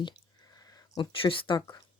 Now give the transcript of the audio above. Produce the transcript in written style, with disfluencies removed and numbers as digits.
От щось так.